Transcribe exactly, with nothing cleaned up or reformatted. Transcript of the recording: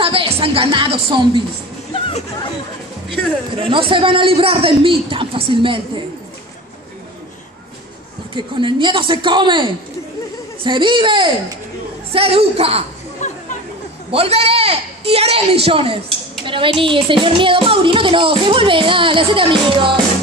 Vez han ganado, zombies. Pero no se van a librar de mí tan fácilmente. Porque con el miedo se come, se vive, se educa. Volveré y haré millones. Pero vení, señor Miedo, Mauri, no te enojes, volvé, dale, hacete amigo.